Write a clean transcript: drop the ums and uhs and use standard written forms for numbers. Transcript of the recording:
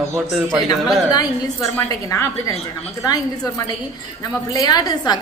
போட்டு படிக்கிறத நமக்கு தான் இங்கிலீஷ் வரமாட்டேங்க. நான் அப்படி நினைச்சேன், நமக்கு தான் இங்கிலீஷ் வரமாட்டேங்கி, நம்ம பிள்ளையாட்டு.